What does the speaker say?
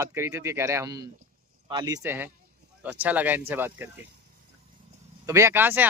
बात करी थी तो ये कह रहे हैं हम पाली से हैं, तो अच्छा लगा इनसे बात करके। तो भैया कहाँ से हैं?